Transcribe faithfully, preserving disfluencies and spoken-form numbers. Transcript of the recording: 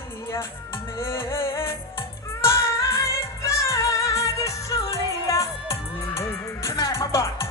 Me. My God is truly Tonight, my bad.